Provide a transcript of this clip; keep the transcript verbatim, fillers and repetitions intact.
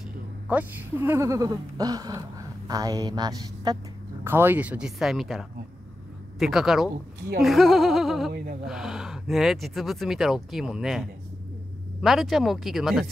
こし。会えましたって。可愛いでしょ、実際見たら。でかかろ？大きいやろなと思いながら。ねえ、実物見たら大きいもんね。まるちゃんも大きいけど、また。